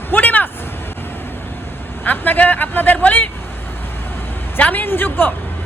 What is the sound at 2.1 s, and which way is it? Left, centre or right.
A man's voice, left.